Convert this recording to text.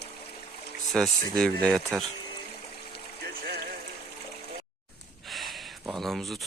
Sessizliği bile yeter. Balığımızı.